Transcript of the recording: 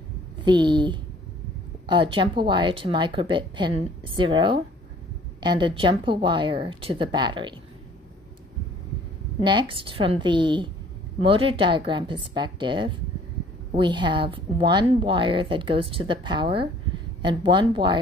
The jumper wire to microbit pin 0 and a jumper wire to the battery. Next, from the motor diagram perspective, we have one wire that goes to the power and one wire